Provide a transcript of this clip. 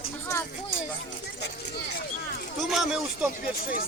Tu mamy ustąp pierwszeństwa.